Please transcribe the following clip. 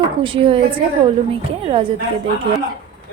খুশি হয়েছে পৌলমীকে রজতকে দেখে।